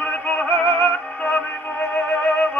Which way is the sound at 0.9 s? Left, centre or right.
Left.